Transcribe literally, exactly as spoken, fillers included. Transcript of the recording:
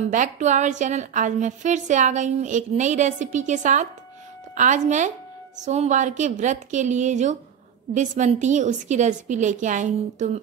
Back to our channel. आज मैं फिर से आ गई हूँ एक नई रेसिपी के साथ। तो आज मैं सोमवार के व्रत के लिए जो डिश बनती है उसकी रेसिपी लेके आई हूँ। तो।